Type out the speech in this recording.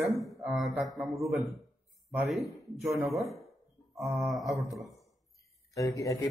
ডাকনাম রুবেল, বাড়ি জয়নগর, আগরতলা। তাদের কি একই?